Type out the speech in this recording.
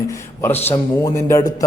വർഷം 3-ന്റെ അടുത്ത.